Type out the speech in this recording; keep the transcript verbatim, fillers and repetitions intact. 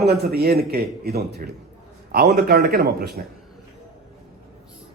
ನಮ್ಗನ್ಸುತ್ತೆ ಏನಕ್ಕೆ ಇದು ಅಂತ ಹೇಳಿ. ಆ ಒಂದು ಕಾರಣಕ್ಕೆ ನಮ್ಮ ಪ್ರಶ್ನೆ.